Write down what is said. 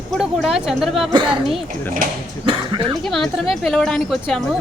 ఇప్పుడు కూడా చంద్రబాబు గారిని పెళ్లికి మాత్రమే పిలవడానికి వచ్చాము.